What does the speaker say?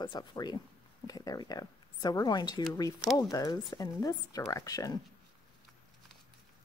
Close up for you. Okay, there we go. So we're going to refold those in this direction.